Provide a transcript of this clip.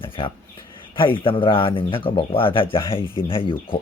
นะครับ ถ้าอีกตำราหนึ่งท่านก็บอกว่าถ้าจะให้กินให้อยู่